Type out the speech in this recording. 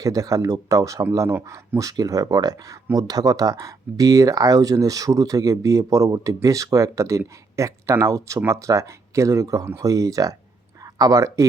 দেখার লোভটাও সামলানো মুশকিল হয়ে পড়ে। মোদ্দা কথা, বিয়ের আয়োজনের শুরু থেকে বিয়ে পরবর্তী বেশ কয়েকটা দিন একটানা উচ্চ মাত্রায় ক্যালোরি গ্রহণ হয়েই যায়। আবার এই।